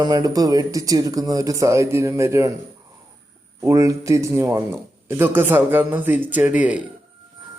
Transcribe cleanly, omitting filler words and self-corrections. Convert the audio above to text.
കടമെടുപ്പ് വെട്ടിച്ചുരുക്കുന്ന ഒരു സാഹചര്യം വരെ ഉരുത്തിരിഞ്ഞു വന്നു. ഇതൊക്കെ സർക്കാരിന് തിരിച്ചടിയായി.